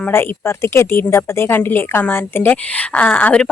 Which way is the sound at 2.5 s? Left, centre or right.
Left.